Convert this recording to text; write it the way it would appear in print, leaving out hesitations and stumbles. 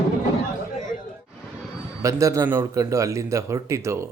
ಬಂದರ್ನ ನೋಡ್ಕೊಂಡು ಅಲ್ಲಿಂದ ಹೊರಟಿದ್ದು.